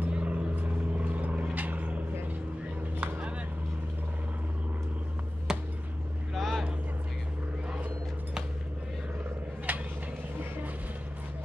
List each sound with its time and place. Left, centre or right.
0.1 s vehicle: right
5.5 s a sound: centre
6.3 s vehicle: centre
9.7 s vehicle: right